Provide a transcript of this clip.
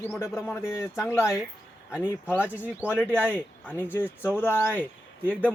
मोठ्या प्रमाणात हे चांगलं आहे आणि फळाची जी क्वालिटी आहे आणि जे चवदा आहे ती एकदम.